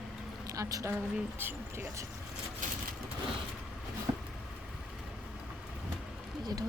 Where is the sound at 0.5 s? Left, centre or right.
Right.